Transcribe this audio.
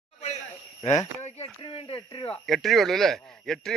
8 രൂപ ഉള്ളൂ അല്ലേ? 8.